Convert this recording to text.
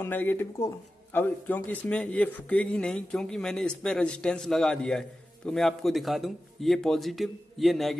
Negative को। अब क्योंकि इसमें ये फूकेगी नहीं, क्योंकि मैंने इस पर रेजिस्टेंस लगा दिया है, तो मैं आपको दिखा दूं, ये पॉजिटिव ये नेगेटिव।